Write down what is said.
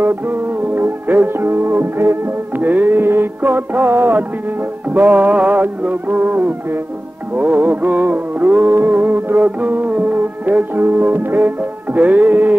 দুঃখে সুখে এই কথাটি বাজল বুকে, ও গো রুদ্র দুঃখে সুখে এই।